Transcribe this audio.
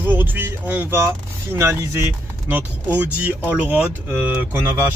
Aujourd'hui, on va finaliser notre Audi Allroad qu'on avait